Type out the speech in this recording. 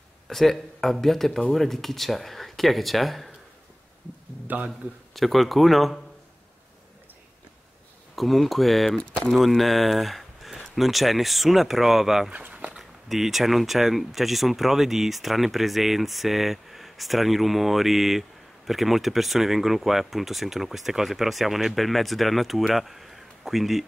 Se abbiate paura di chi c'è. Chi è che c'è? Doug. C'è qualcuno? Comunque non c'è nessuna prova di, cioè non c'è, cioè ci sono prove di strane presenze, strani rumori, perché molte persone vengono qua e appunto sentono queste cose, però siamo nel bel mezzo della natura, quindi.